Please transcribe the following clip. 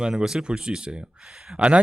것을 볼 수 있어요.